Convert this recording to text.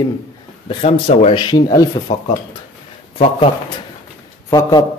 ب25,000 فقط فقط فقط.